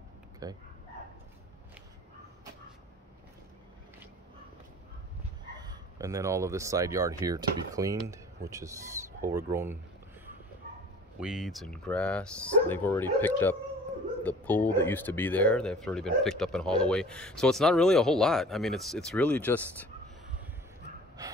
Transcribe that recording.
Okay. And then all of this side yard here to be cleaned, which is overgrown weeds and grass. They've already picked up the pool that used to be there. They've already been picked up and hauled away. So it's not really a whole lot. I mean, it's really just